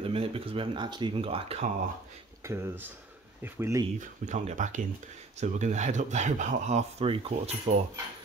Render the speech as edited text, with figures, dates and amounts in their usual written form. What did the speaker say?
At the minute, because we haven't actually even got our car, because if we leave, we can't get back in. So we're going to head up there about 3:30, 3:45.